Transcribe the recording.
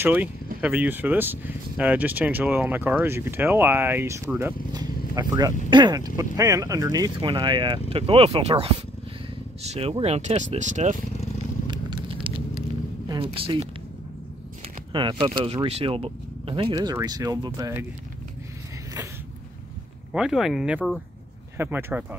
Actually, have a use for this. I just changed the oil on my car. As you could tell, I screwed up. I forgot to put the pan underneath when I took the oil filter off. So we're going to test this stuff and see. Huh, I thought that was resealable. I think it is a resealable bag. Why do I never have my tripod?